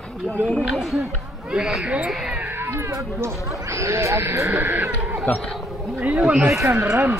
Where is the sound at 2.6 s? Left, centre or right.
Right.